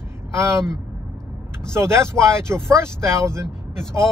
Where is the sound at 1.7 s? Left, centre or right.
Right.